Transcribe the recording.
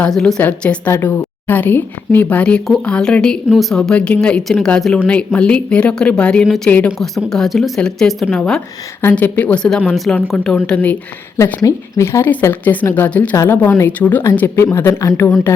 గాజులు సెలెక్ట్ చేస్తాడు. విహారీ, నీ భార్యకు ఆల్రెడీ నువ్వు సౌభాగ్యంగా ఇచ్చిన గాజులు ఉన్నాయి, మళ్ళీ వేరొకరి భార్యను చేయడం కోసం గాజులు సెలెక్ట్ చేస్తున్నావా అని చెప్పి వసుధ మనసులో అనుకుంటూ ఉంటుంది. లక్ష్మి, విహారీ సెలెక్ట్ చేసిన గాజులు చాలా బాగున్నాయి చూడు అని చెప్పి మదన్ అంటూ ఉంటాడు.